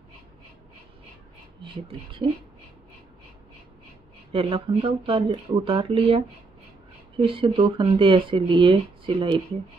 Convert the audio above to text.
ये देखिए, पहला फंदा उतार लिया, फिर से दो फंदे ऐसे लिए सिलाई पे।